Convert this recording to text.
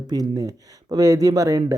പിന്നെ ഇപ്പോൾ വേദിയും പറയുന്നുണ്ട്.